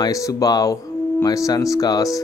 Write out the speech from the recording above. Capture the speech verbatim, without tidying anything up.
My Swabhav, my Sanskars.